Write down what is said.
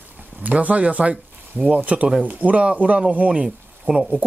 野菜野菜。うわ、ちょっとね、裏の方に、このお